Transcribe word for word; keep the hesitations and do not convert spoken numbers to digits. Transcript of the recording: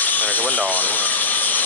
Đây là cái bến đò luôn rồi.